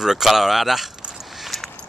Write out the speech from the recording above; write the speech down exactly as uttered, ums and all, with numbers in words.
Colorado.